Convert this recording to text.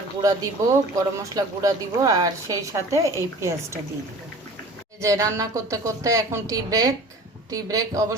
গুঁড়া দিব, গরম মশলা গুঁড়া দিব, আর সেই সাথে এই পেঁয়াজটা দিয়ে দিব। যে রান্না করতে করতে এখন tea break.